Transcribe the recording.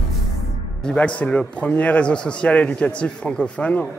Bibac, c'est le premier réseau social éducatif francophone.